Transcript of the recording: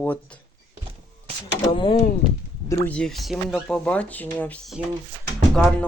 От. Тому, друзі, всім до побачення, всім гарного.